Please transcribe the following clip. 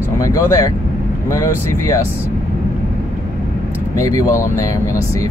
So I'm gonna go there. I'm gonna go to CVS. Maybe while I'm there, I'm gonna see